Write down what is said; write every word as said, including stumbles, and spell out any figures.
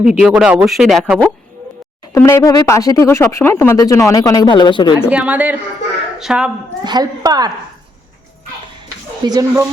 Video করে অবশ্যই দেখাবো। তোমরা এভাবে পাশে থেকো সবসময়, তোমাদের জন্য অনেক অনেক ভালোবাসা রইল। আজকে আমাদের সব হেল্পার পিজন।